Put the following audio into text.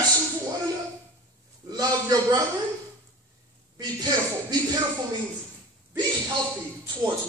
For one another. Love your brethren. Be pitiful. Be pitiful means be healthy towards